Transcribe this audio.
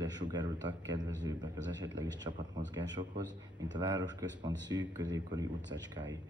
Sugárutak kedvezőbbek az esetleges csapatmozgásokhoz, mint a városközpont szűk, középkori utcácskái.